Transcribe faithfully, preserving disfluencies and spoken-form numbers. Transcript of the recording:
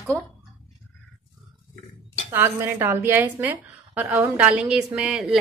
को साग मैंने डाल दिया है इसमें। और अब हम डालेंगे इसमें।